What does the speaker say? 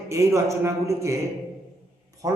এই রচনাগুলিকে।